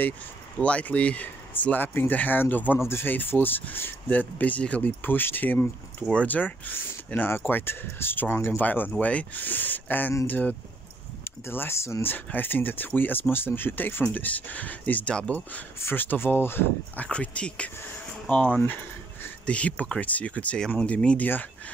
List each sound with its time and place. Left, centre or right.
0.6 s speech: left
2.8 s speech: left
3.1 s speech: left
4.1 s speech: left
5.0 s speech: left
8.5 s speech: left
11.4 s speech: left
11.7 s speech: left
12.3 s speech: left
14.0 s speech: left
15.8 s speech: left
16.9 s speech: left
21.2 s speech: left